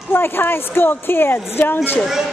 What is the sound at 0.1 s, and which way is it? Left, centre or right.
A woman's voice, left.